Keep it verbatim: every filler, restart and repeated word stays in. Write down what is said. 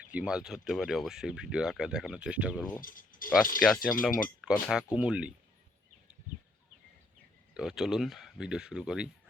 কি মাছ ধরতে পারি অবশ্যই ভিডিও আকারে দেখানোর চেষ্টা করব। তো আজকে আসি আমরা মোট কথা কুমুল্লি। তো চলুন ভিডিও শুরু করি।